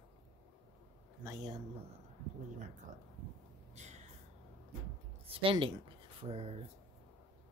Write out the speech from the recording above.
What do you want to call it? Spending for.